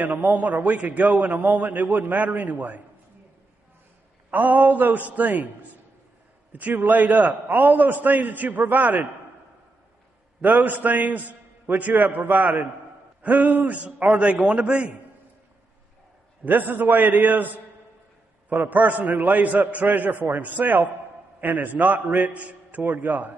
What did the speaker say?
In a moment, or we could go in a moment and it wouldn't matter anyway. All those things that you've laid up, all those things that you've provided, those things which you have provided, whose are they going to be? This is the way it is for the person who lays up treasure for himself and is not rich toward God.